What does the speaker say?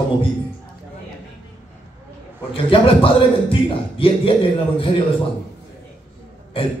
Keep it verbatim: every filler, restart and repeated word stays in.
Como vive. Porque el diablo es padre de mentiras. diez diez del Evangelio de Juan. El